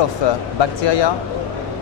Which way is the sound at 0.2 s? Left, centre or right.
Left.